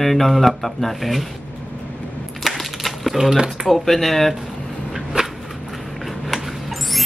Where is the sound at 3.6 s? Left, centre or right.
Centre.